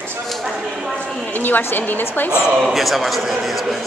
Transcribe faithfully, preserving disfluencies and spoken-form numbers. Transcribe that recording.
And you watched it in Dina's Place? Yes, I watched it in Dina's Place.